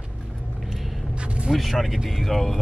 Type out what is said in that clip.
We just trying to get these hoes.